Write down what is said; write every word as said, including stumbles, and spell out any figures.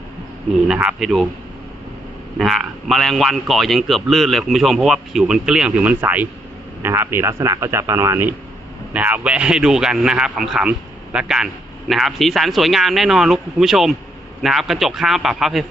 นี่นะครับให้ดู นะฮะแมลงวันเกาะยังเกือบลื่นเลยคุณผู้ชมเพราะว่าผิวมันเกลี้ยงผิวมันใส นะครับนี่ลักษณะก็จะประมาณนี้ นะครับแวะให้ดูกันนะครับขำๆแล้วกันนะครับ สีสันสวยงามแน่นอนลูกคุณผู้ชมนะครับ กระจกข้างปรับพับไฟ